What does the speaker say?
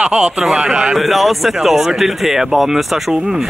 Jeg hater å være her. La oss sette over til T-banestasjonen.